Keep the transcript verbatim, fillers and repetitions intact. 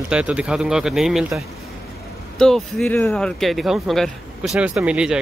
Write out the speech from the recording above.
मिलता है तो दिखा दूंगा, अगर नहीं मिलता है तो फिर और क्या दिखाऊं, मगर कुछ ना कुछ तो मिल ही जाएगा।